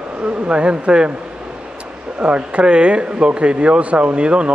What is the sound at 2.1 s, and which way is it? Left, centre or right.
Speech, right.